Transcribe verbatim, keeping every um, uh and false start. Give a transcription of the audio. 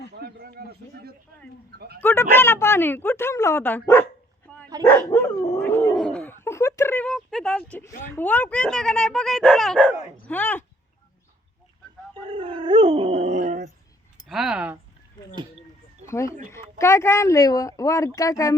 कुठं प्याला पाणी? कुठं थांबला होता? कुत्री बघते आमची. ओळखू येतं का नाही बघाय तुला. हा. हा. होय, काय काय आणलंय व वारीत काय काय?